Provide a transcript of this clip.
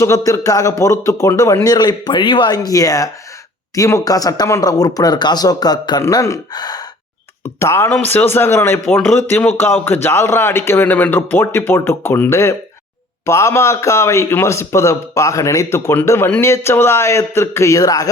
சுகத்திற்காக பொறுத்து கொண்டு வன்னியர்களை பழிவாங்கிய திமுக சட்டமன்ற உறுப்பினர் க.சொ.க. கண்ணன் தானும் சிவசங்கரனை போன்று திமுகவுக்கு ஜால்ரா அடிக்க வேண்டும் என்று போட்டி போட்டுக்கொண்டு பாமகவை விமர்சிப்பதாக நினைத்து கொண்டு வன்னிய சமுதாயத்திற்கு எதிராக